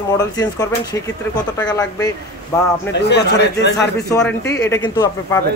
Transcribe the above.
Model change করবেন সেক্ষেত্রে কত টাকা লাগবে, বা আপনি 2 বছরের যে সার্ভিস ওয়ারেন্টি এটা কিন্তু আপনি পাবেন।